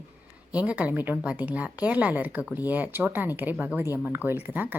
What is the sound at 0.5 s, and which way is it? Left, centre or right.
A woman's voice, centre.